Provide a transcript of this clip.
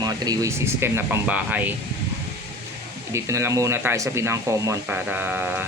Mga three-way system na pambahay. Dito na lang muna tayo sa pinang common para